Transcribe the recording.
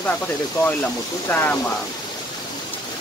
Ta có thể được coi là một quốc gia mà.